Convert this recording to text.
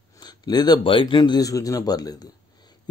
లేదా బయట నుండి తీసుకొచ్చినా పర్లేదు.